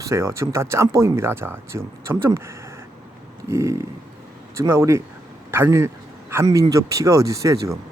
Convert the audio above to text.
없어요. 지금 다 짬뽕입니다. 자, 지금 점점 이 정말 우리 단일 한민족 피가 어디 있어요 지금.